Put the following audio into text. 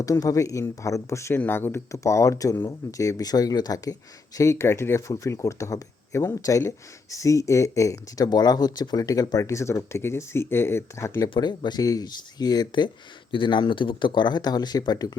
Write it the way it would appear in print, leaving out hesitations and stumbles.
নতুনভাবে ভারতবর্ষের নাগরিকত্ব পাওয়ার জন্য যে বিষয়গুলো থাকে, সেই ক্রাইটেরিয়া ফুলফিল করতে হবে। এবং চাইলে সিএএ, যেটা বলা হচ্ছে পলিটিক্যাল পার্টিসের তরফ থেকে, যে সিএএ থাকলে পরে বা সেই সিএতে যদি নাম নথিভুক্ত করা হয়, তাহলে সেই পার্টিকুলার।